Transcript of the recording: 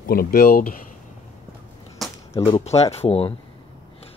I'm going to build a little platform.